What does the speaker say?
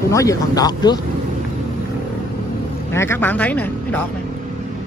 Tôi nói về phần đọt trước nè, các bạn thấy nè, cái đọt này.